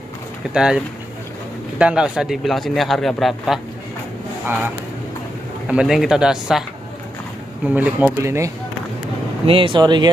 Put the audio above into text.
Kita nggak usah dibilang sini harga berapa. Yang penting kita udah sah memiliki mobil ini. Ini sorry guys.